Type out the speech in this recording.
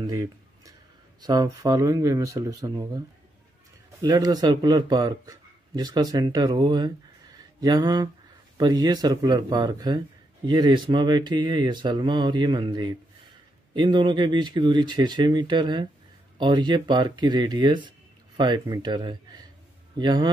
Mandeep. Following way में solution होगा। Let the circular park, जिसका सेंटर ओ है, यहाँ पर ये सर्कुलर पार्क है, ये रेशमा बैठी है, ये सलमा और ये मनदीप। इन दोनों के बीच की दूरी 6-6 मीटर है और ये पार्क की रेडियस 5 मीटर है। यहाँ।